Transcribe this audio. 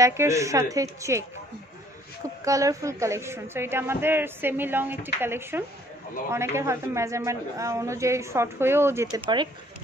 ব্ল্যাকের সাথে চেক, খুব colourful collection. So এটা আমাদের সেমি লং একটি কালেকশন। অনেকের হয়তো মেজারমেন্ট অনুযায়ী শর্ট হয়েও যেতে পারে।